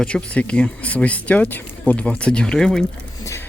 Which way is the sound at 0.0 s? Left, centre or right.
Centre.